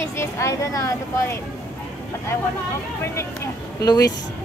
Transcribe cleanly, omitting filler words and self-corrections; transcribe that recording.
Is this? I don't know how to call it. But I want to open it. Louis.